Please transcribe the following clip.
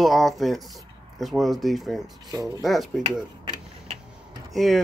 Offense as well as defense. So that's pretty good. Here.